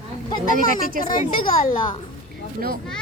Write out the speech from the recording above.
అది కట్టించేసుకో. రెడ్ కావాలా? నో.